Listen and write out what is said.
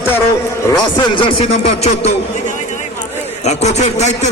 13, Rasel jersey number 14। কোচের দায়িত্বে।